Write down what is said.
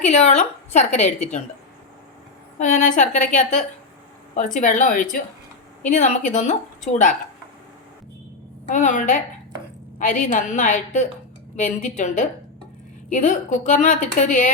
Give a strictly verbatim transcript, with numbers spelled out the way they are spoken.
കിലോളം ശർക്കര എടുത്തിട്ടുണ്ട്. അപ്പോൾ ഞാൻ ആ ശർക്കരയ്ക്കകത്ത് കുറച്ച് വെള്ളം ഒഴിച്ചു. ഇനി നമുക്കിതൊന്ന് ചൂടാക്കാം. അപ്പോൾ നമ്മളുടെ അരി നന്നായിട്ട് വെന്തിട്ടുണ്ട്. ഇത് കുക്കറിനകത്തിട്ടൊരു.